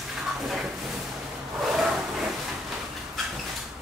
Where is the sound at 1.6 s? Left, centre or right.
Centre.